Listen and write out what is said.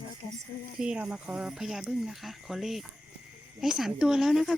ที่เรามาขอพญาบึ้งนะคะ ขอเลข ได้สามตัวแล้วนะคะ